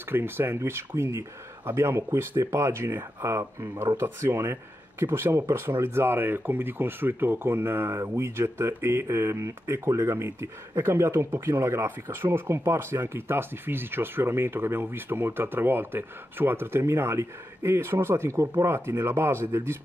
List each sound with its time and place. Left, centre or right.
0.1 s speech: right